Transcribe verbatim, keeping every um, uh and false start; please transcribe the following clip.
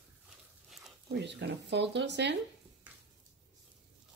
We're just gonna fold those in.